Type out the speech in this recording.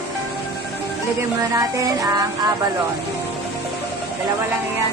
Ilagay muna natin ang abalone. Dalawa lang yan.